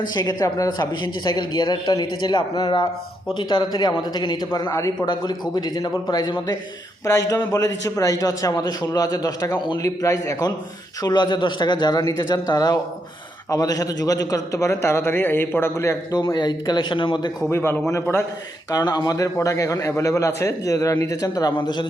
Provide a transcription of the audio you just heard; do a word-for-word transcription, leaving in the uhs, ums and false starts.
সেক্ষেত্রে আপনারা ছাব্বিশ ইঞ্চি সাইকেল গিয়ারেরটা নিতে চাইলে আপনারা অতি তাড়াতাড়ি আমাদের থেকে নিতে পারেন। আর এই প্রোডাক্টগুলি খুবই রিজনেবল প্রাইসের মধ্যে। প্রাইসটা আমি বলে দিচ্ছি, প্রাইসটা হচ্ছে আমাদের ষোলো হাজার দশ টাকা অনলি প্রাইস। এখন ষোলো হাজার দশ টাকা। যারা নিতে চান তারাও আমাদের সাথে যোগাযোগ করতে পারেন তাড়াতাড়ি। এই প্রোডাক্টগুলি একদম ঈদ কালেকশনের মধ্যে খুবই ভালো মানের প্রোডাক্ট, কারণ আমাদের প্রোডাক্ট এখন অ্যাভেলেবেল আছে। যারা নিতে চান তারা আমাদের সাথে।